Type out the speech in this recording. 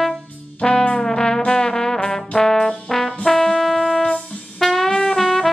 (no speech)